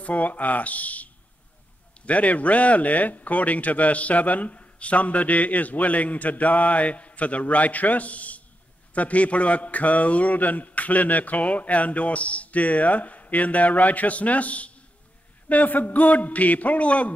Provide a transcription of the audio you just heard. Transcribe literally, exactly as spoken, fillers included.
For us. Very rarely, according to verse seven, somebody is willing to die for the righteous, for people who are cold and clinical and austere in their righteousness. No, for good people who are